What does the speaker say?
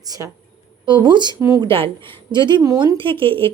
ইচ্ছা। সবুজ মুগ ডাল যদি মন থেকে।